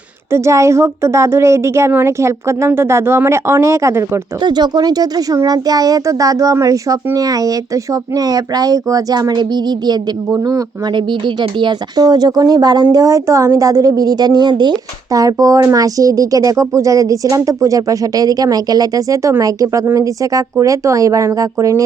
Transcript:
তো যাই হোক, তো দাদুর এইদিকে আমি অনেক হেল্প করতাম, তো দাদু আমারে অনেক আদর করতো। তো যখনই চৈত্র সংক্রান্তি আয়ে তো দাদু আমার স্বপ্নে আয়ে, তো স্বপ্নে আয়ে প্রায় কয় যে আমারে বিড়ি দিয়ে বনু, আমারে বিড়িটা দিয়া যা। তো যখনই বারান্দে হয় তো আমি দাদুরে বিড়িটা নিয়ে দিই। তারপর মাসি এদিকে দেখো পূজাতে দিছিলাম, তো পূজার প্রসাদটা এদিকে মাইকে লাইতেছে। তো মাইকে প্রথমে দিছে কাকুরে, তো এবার আমি কাকুরে নিয়ে।